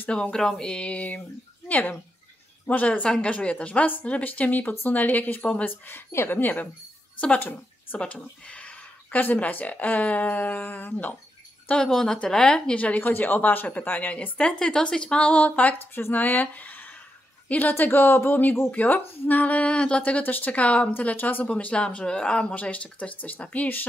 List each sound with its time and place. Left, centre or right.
0.1 s a woman's voice: centre
5.7 s a woman's voice: left
11.7 s a woman's voice: centre; by 23.9 s left